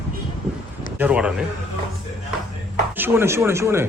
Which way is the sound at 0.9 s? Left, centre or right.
Centre.